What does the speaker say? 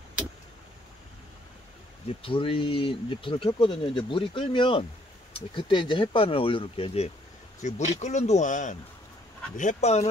이제 불을 켰거든요. 이제 물이 끓면 그때 이제 햇반을 올려놓을게요. 이제 지금 물이 끓는 동안 햇반을.